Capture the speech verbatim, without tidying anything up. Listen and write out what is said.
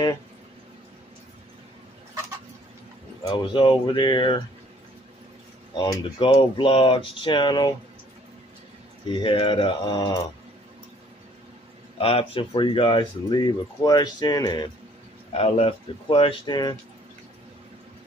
I was over there on the Go Vlogs channel. He had a uh, option for you guys to leave a question, and I left the question.